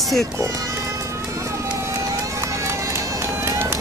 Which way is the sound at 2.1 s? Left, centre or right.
Right.